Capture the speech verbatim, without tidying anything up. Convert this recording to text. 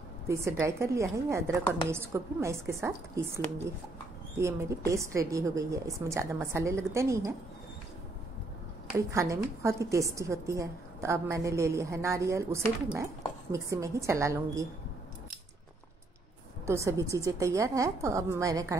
तो इसे ड्राई कर लिया है। ये अदरक और मिर्च को भी मैं इसके साथ पीस लूँगी। तो ये मेरी पेस्ट रेडी हो गई है। इसमें ज़्यादा मसाले लगते नहीं हैं और ये खाने में बहुत ही टेस्टी होती है। तो अब मैंने ले लिया है नारियल, उसे भी मैं मिक्सी में ही चला लूँगी। तो सभी चीज़ें तैयार है। तो अब मैंने कढ़ाई